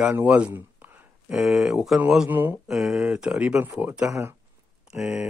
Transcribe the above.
يعني وزن، وكان وزنه تقريبا في وقتها.